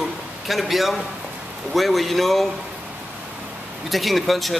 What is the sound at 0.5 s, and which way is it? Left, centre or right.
Speech, centre.